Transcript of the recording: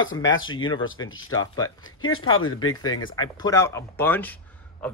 Some Master Universe vintage stuff, but here's probably the big thing is I put out a bunch of